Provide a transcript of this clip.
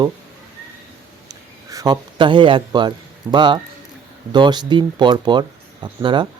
সপ্তাহে একবার বা 10 দিন পর পর আপনারা।